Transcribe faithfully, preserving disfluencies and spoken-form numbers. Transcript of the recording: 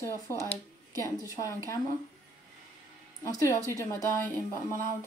So I thought I'd get them to try on camera. I'm still obviously doing my dieting, but I'm allowed.